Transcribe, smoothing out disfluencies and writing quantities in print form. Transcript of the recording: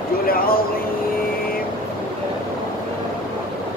العظيم.